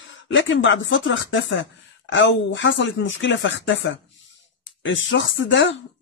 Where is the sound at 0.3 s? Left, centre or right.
Left.